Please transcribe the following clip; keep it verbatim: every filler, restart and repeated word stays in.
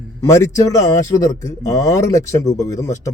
മരിച്ചവരുടെ ആശ്രിതർക്ക് ആറ് ലക്ഷം രൂപ വീതം നഷ്ട.